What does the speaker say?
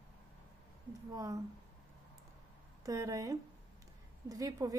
2, 3, дві.